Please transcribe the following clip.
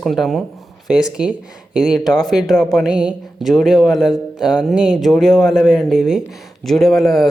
చేసుకుంటాము ఫేస్కి. ఇది టాఫీ డ్రాప్ అని జూడియో వాళ్ళ, అన్నీ జూడియో వాళ్ళవే అండి ఇవి. జూడియో వాళ్ళ.